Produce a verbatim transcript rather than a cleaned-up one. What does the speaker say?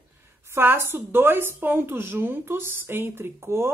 Faço dois pontos juntos em tricô.